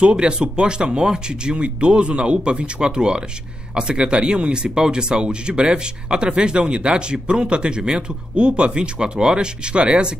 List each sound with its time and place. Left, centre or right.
0.0 s speech: right